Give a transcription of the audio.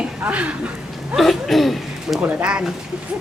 มันคนละด้าน